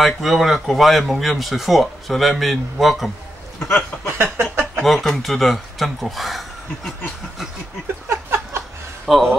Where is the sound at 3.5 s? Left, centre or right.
Centre.